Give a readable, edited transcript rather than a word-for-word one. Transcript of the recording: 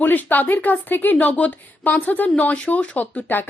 Police তাদের কাছ থেকে নগদ ৫,৯৭০ টাকা।